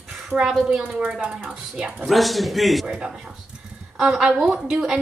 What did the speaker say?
Probably only worry about my house. Yeah. Rest in peace. Worry about my house. I won't do any.